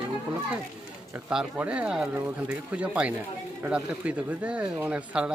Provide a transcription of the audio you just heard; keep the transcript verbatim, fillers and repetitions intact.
উপলক্ষে। তারপরে আর ওখান থেকে খুঁজে পাই না। রাত্রে খুঁজতে খুঁজতে অনেক সারা।